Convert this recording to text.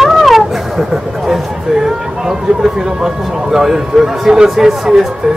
No, yo prefiero más como. No, yo Sí.